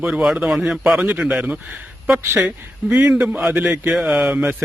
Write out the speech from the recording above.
ഒരുപാട് തവണ ഞാൻ പറഞ്ഞിട്ടുണ്ടായിരുന്നു. പക്ഷേ വീണ്ടും അതിലേക്ക് മെസ്സേജ്.